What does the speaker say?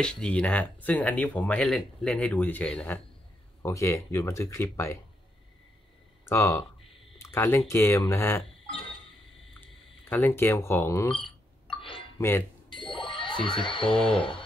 HD นะฮะ ซึ่งอันนี้ผมมาให้เล่นเล่นให้ดูเฉยๆนะฮะ โอเค หยุดบันทึกคลิปไป ก็การเล่นเกมนะฮะ การเล่นเกมของ Mate 40 Pro